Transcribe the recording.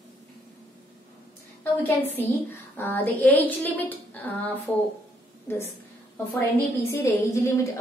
Now we can see the age limit for this. For NTPC, the age limit